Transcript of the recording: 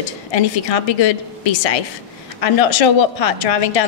And if you can't be good, be safe. I'm not sure what part driving down